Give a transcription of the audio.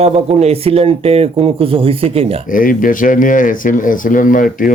বা কোনো এসিলেন্টে কোনো কিছু হয়েছে কিনা? এই বিষয় নিয়ে এসিলেন্ট।